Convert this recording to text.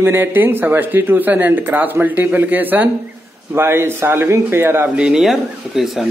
Eliminating substitution and cross multiplication by solving pair of linear equation.